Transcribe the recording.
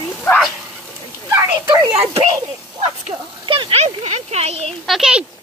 33, I beat it. Let's go. Come, I'm trying. Okay.